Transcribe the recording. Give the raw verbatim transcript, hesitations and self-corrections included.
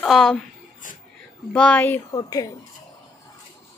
Um, by hotel.